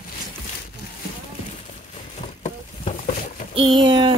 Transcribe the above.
And